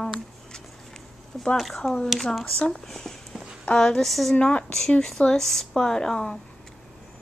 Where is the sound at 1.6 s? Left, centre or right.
Centre.